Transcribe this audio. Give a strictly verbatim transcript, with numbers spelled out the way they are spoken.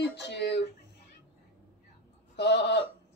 You. Uh.